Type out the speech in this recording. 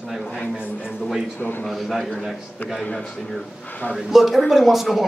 Tonight with Hangman and the way you spoke about, is that your next, the guy you have in your target? Look, everybody wants to know who I'm